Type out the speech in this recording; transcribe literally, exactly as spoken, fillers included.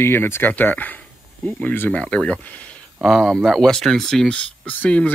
And it's got that, ooh, let me zoom out. There we go. Um, that Western seams, seams.